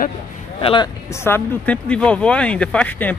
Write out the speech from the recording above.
Ela sabe do tempo de vovó ainda, faz tempo.